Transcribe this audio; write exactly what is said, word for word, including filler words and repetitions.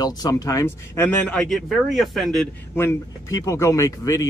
Sometimes, and then I get very offended when people go make videos.